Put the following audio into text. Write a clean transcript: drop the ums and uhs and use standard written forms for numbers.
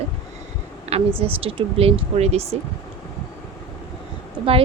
আমি জাস্ট একটু ব্লেন্ড করে দিছি। তো বাড়ি।